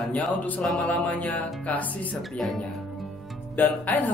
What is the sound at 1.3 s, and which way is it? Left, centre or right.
Music, left.